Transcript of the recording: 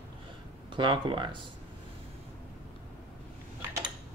Clockwise.